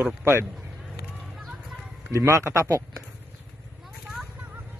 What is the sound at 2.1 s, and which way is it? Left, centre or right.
Speech, right.